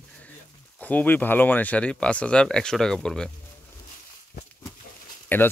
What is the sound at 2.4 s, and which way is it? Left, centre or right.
Speech, centre.